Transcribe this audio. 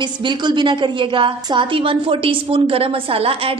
Miss बिल्कुल भी ना करिएगा। साथ ही 1/4 टीस्पून गरम मसाला ऐड।